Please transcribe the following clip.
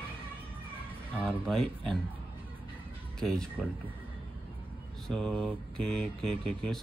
R by N, K is equal to, so K K K K.